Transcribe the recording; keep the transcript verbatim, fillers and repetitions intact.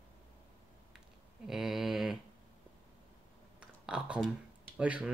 Äh. Ach komm, weiß schon.